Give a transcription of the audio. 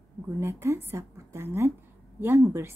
Gunakan sapu tangan yang bersih.